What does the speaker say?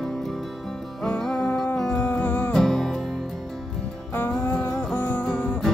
Oh, oh, oh.